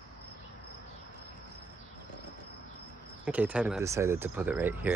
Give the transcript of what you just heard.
Okay, time I decided to put it right here.